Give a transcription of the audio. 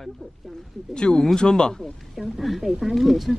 去五木村吧。